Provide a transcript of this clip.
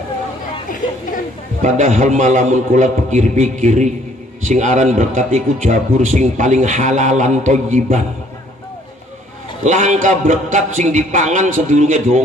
Padahal malamun kula pikir-pikiri sing aran berkat iku jabur sing paling halalan thayyiban. Langka berkat sing dipangan sedurunge.